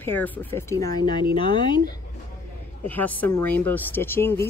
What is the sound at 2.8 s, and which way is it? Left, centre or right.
Speech, centre.